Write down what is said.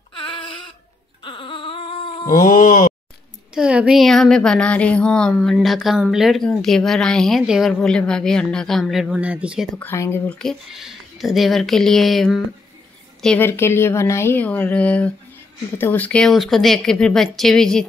तो अभी यहाँ मैं बना रही हूँ अंडा का ऑमलेट। देवर आए हैं, देवर बोले भाभी अंडा का ऑमलेट बना दीजिए तो खाएंगे बोल के। तो देवर के लिए बनाई और तो उसको देख के फिर बच्चे भी जिद।